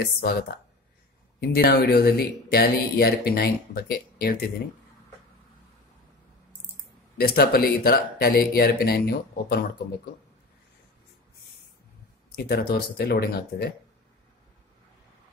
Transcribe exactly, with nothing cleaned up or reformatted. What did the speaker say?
ಸ್ವಾಗತ. ಹಿಂದಿನ ವಿಡಿಯೋದಲ್ಲಿ Tally E R P nine ಬಗ್ಗೆ ಹೇಳ್ತಿದ್ದೀನಿ. ಡೆಸ್ಕ್ಟಾಪಲ್ಲಿ ಈ ಥರ Tally E R P nine ನೀವು ಓಪನ್ ಮಾಡ್ಕೊಬೇಕು. ಈ ಥರ ತೋರಿಸುತ್ತೆ, ಲೋಡಿಂಗ್ ಆಗ್ತಿದೆ.